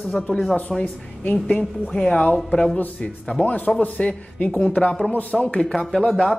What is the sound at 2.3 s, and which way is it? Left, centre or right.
Speech, centre.